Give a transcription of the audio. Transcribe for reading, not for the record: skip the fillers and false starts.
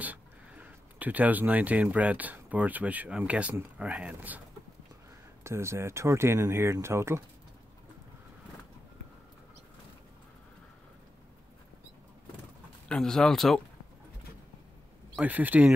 2019 bred birds, which I'm guessing are hens. There's 13 in here in total. And there's also my 15